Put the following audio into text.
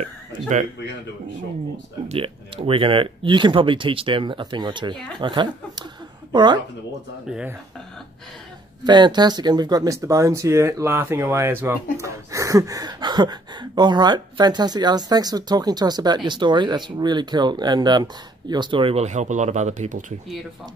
But we're going to do a short course, David. Yeah, anyway. We're going to. You can probably teach them a thing or two. Yeah. Okay. All right. Up in the wards, aren't you? Yeah. Fantastic. And we've got Mr. Bones here laughing away as well. All right. Fantastic, Alice. Thanks for talking to us about your story. That's really cool. And your story will help a lot of other people too. Beautiful.